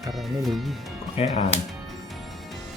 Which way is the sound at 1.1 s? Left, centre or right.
Left.